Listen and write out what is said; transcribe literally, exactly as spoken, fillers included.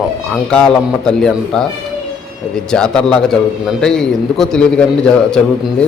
అంకాలమ్మ తల్లి అంట. ఇది జాతరలాగా జరుగుతుంది. అంటే ఎందుకో తెలియదు కానీ జరుగుతుంది.